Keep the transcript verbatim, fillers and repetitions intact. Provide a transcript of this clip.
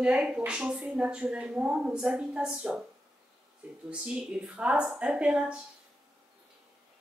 Pour chauffer naturellement nos habitations. C'est aussi une phrase impérative.